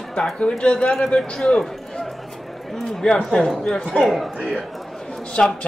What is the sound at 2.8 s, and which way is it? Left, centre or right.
Speech, centre.